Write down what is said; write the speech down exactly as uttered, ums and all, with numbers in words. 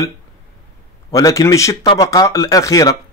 ولكن ماشي الطبقة الأخيرة.